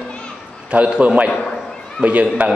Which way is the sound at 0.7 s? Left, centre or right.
Right.